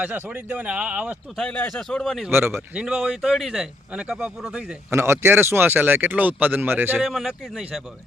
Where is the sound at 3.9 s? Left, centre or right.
Centre.